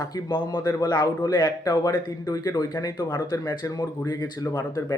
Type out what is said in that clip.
সাকিব মোহাম্মদের বলে আউট হলে একটা ওভারে 3টে উইকেট, ওইখানেই তো ভারতের ম্যাচের মোড় ঘুরিয়ে গেছিলো ভারতের।